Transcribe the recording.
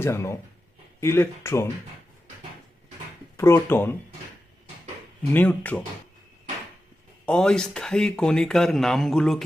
জানো electron, proton, neutron. অস্থায়ী কণিকার নামগুলো।